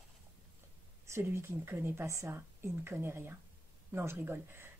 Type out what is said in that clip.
Celui qui ne connaît pas ça, il ne connaît rien. Non, je rigole.